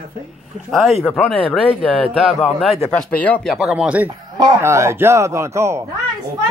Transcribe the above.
Hey, il veut prendre un break, le tabarnak de Paspéa, puis il n'a pas commencé. Ah, garde dans le corps. Non, c'est pas.